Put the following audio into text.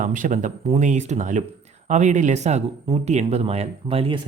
അംശബന്ധം 3:4 അവയുടെ ലസാഗു 180 വലിയ.